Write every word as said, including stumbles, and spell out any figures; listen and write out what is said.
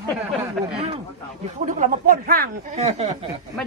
อยู่ห้างเดี๋ยวเขานึกว่าเรามาปล้นห้าง ไม่